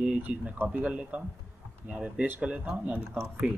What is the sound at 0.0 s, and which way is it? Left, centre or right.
Speech, right.